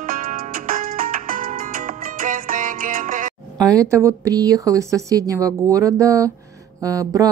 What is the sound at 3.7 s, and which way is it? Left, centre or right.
Speech, centre.